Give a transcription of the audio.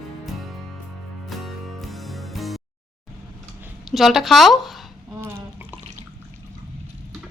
জলটা খাও।